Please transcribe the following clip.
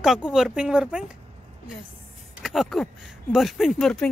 Kaku burping burping. Yes. Kaku burping burping.